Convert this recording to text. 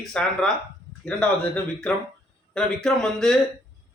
Sandra, இரண்டாவது விக்ரம். ஏன்னா விக்ரம் வந்து